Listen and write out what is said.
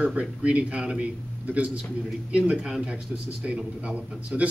Interpret green economy, the business community, in the context of sustainable development. So this